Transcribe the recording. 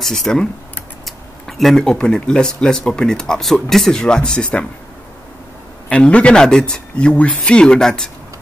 System. Let me open it. Let's open it up. So this is RadSystem, and looking at it, you will feel that